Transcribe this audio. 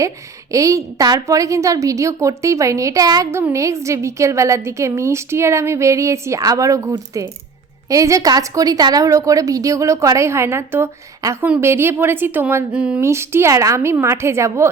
এই তারপরে কিন্তু আর ভিডিও করতেই পারিনি। এটা একদম নেক্সট ডে বিকেলবেলার দিকে মিষ্টি আর আমি বেরিয়েছি আবারও ঘুরতে। এই যে কাজ করি তাড়াহুড়ো করে ভিডিওগুলো করাই হয় না, তো এখন বেরিয়ে পড়েছি তোমার মিষ্টি আর আমি মাঠে যাব।